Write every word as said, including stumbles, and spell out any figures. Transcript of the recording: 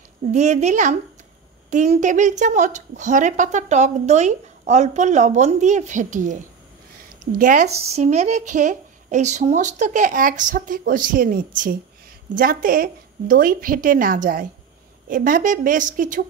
দিয়ে দিলাম তিন টেবিল চামচ ঘরে পাতা টক দই অল্প লবণ দিয়ে ফেটিয়ে। গ্যাস সিমে রেখে এই সমস্তকে একসাথে কষিয়ে নিচ্ছি যাতে দই ফেটে না যায়। এভাবে বেশ কিছু।